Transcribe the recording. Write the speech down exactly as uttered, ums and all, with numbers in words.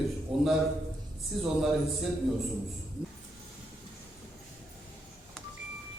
Onlar, siz onları hissetmiyorsunuz.